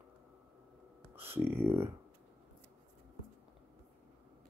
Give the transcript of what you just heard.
Let's see here.